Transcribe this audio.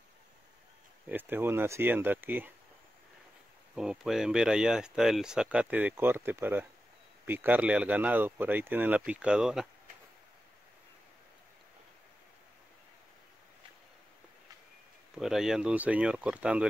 Esta es una hacienda aquí. Como pueden ver, allá está el zacate de corte para picarle al ganado. Por ahí tienen la picadora. Por allá anda un señor cortando.